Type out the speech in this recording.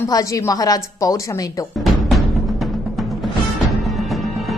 Sambhaji Maharaj పౌరుషమేంటో.